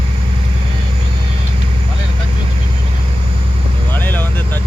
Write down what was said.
வலையில வந்து.